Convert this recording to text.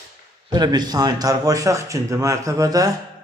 Belə bir sanitar qovşaq ikinci mərtəbədə.